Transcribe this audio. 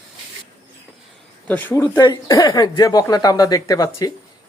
তো শুরুতেই যে বকনাটা আমরা দেখতে পাচ্ছি,